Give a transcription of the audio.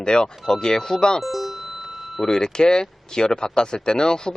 거기에 후방으로 이렇게 기어를 바꿨을 때는 후방.